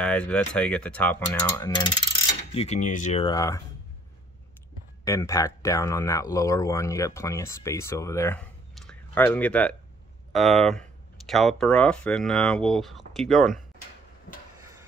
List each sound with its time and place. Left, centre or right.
0.0 s speech: centre
5.0 s speech: centre